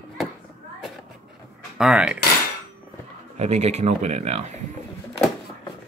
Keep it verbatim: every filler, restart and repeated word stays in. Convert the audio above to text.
All right. I think I can open it now.